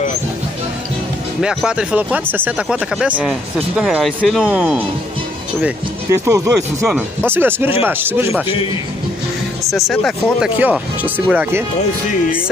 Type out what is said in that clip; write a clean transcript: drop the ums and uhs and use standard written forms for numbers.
64, ele falou quanto? 60 conto a cabeça? É, 60 reais. Você não... Deixa eu ver. Testou os dois? Funciona? Pode segurar, segura de baixo, segura de baixo. 60 conto aqui, ó. Deixa eu segurar aqui.